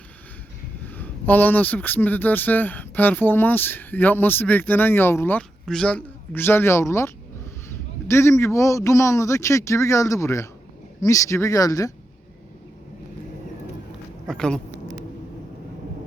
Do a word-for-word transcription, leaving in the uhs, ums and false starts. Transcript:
Allah nasip kısmet ederse performans yapması beklenen yavrular. Güzel güzel yavrular. Dediğim gibi o dumanlı da kek gibi geldi buraya. Mis gibi geldi. Bakalım.